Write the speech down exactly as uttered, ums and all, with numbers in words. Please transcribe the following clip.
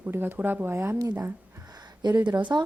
우리가 돌아보아야 합니다. 예를 들어서.